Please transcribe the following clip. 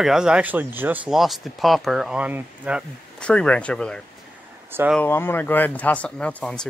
Guys, I actually just lost the popper on that tree branch over there. So I'm gonna go ahead and tie something else on and see